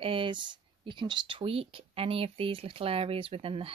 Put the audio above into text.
is you can just tweak any of these little areas within the